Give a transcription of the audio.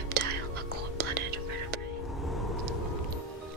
Reptile, a cold-blooded vertebrate.